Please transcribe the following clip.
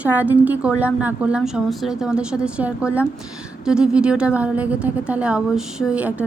সারাদিন কি করলাম না করলাম সমস্তটাই তোমাদের সাথে শেয়ার করলাম। যদি ভিডিওটা ভালো লেগে থাকে তাহলে অবশ্যই একটা